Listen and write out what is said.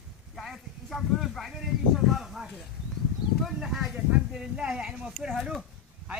يعني يشان فلوس بعدين يجي يشتري زلط هكذا. كل حاجة الحمد لله يعني موفرها له. هاي.